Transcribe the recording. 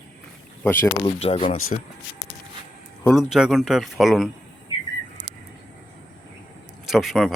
পাশে হলুদ ড্রাগন আছে। হলুদ ড্রাগনটার ফলন সবসময়।